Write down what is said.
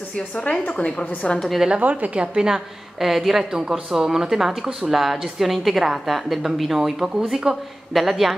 SIO Sorrento con il professor Antonio Della Volpe, che ha appena diretto un corso monotematico sulla gestione integrata del bambino ipoacusico, dalla diagnosi.